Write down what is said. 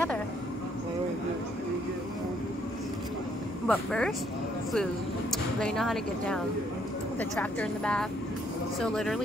But first, food. They know how to get down. The tractor in the back. So literally.